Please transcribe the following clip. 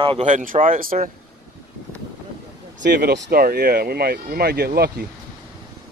I'll go ahead and try it, sir. See if it'll start. Yeah, we might get lucky.